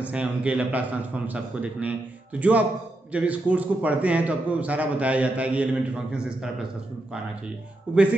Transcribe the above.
हैं उनके Laplace transforms आपको देखने हैं। तो जो आप जब इस कोर्स को पढ़ते हैं तो आपको सारा बताया जाता है कि एलिमेंट्री फंक्शन इसका लैप्लास ट्रांसफॉर्म को आना चाहिए। वो बेसिक।